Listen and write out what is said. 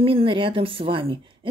Именно рядом с вами.